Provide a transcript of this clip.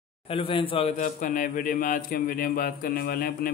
Hello friends, स्वागत है आपका नए वीडियो में। आज के हम वीडियो में बात करने वाले हैं अपने।